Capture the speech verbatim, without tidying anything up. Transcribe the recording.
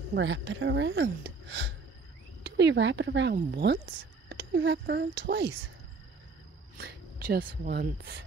Wrap it around. Do we wrap it around once or do we wrap it around twice? Just once.